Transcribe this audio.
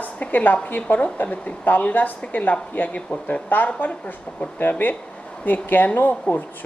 থেকে লাফিয়ে পড়ো, তাহলে তাল গাছ থেকে লাফিয়ে আগে পড়তে হবে, তারপরে প্রশ্ন করতে হবে যে কেন করছো।